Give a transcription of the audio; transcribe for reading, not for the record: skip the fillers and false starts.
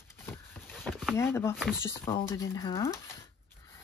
Yeah, the bottom's just folded in half.